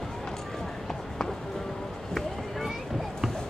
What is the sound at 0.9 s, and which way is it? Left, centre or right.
Run, centre.